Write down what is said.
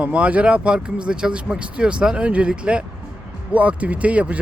Macera parkımızda çalışmak istiyorsan öncelikle bu aktiviteyi yapacaksın.